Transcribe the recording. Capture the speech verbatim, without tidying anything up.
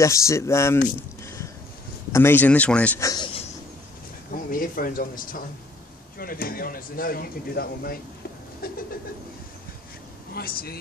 Deficit, um, amazing this one is. I want my earphones on this time. Do you want to do the honours this time? No, you can do that one, mate. I see.